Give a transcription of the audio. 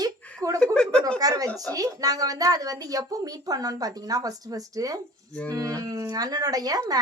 கூட கூப்பிட்டு கொண்டு உட்கார வச்சு நாங்க வந்து அது வந்து எப்போ மீட் பண்ணோம்னு பாத்தீங்கன்னா ஃபர்ஸ்ட் ஃபர்ஸ்ட் அண்ணனுடைய.